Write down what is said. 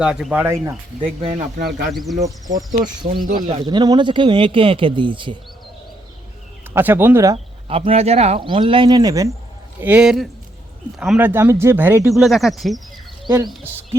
গাছ বাড়াই না, দেখবেন আপনার গাছগুলো কত সুন্দর লাগে, যেন মনে হচ্ছে কেউ এঁকে এঁকে দিয়েছে। আচ্ছা বন্ধুরা, আপনারা যারা অনলাইনে নেবেন, এর আমি যে ভ্যারাইটিগুলো দেখাচ্ছি এর।